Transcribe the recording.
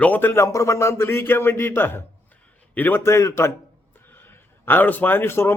ലോകത്തിൽ നമ്പർ 1 ആണെന്ന് തെളിയിക്കാൻ വേണ്ടിയിട്ടാണ് 27 ടൺ. അയാൾ സ്പാനിഷ്.